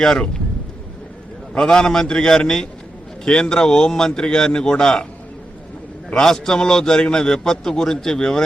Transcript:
గారు ప్రధానమంత్రి గారిని, కేంద్ర హోంమంత్రి గారిని కూడా రాష్ట్రంలో జరిగిన విపత్తు గురించి.